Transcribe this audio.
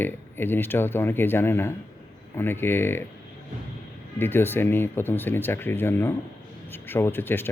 এই জিনিসটা হয়তো অনেকেই জানে না। অনেকে দ্বিতীয় শ্রেণী, প্রথম শ্রেণীর চাকরির জন্য সর্বোচ্চ চেষ্টা।